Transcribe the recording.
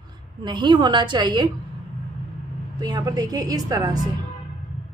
नहीं होना चाहिए। तो यहाँ पर देखिए इस तरह से।